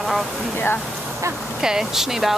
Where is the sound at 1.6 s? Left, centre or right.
Centre.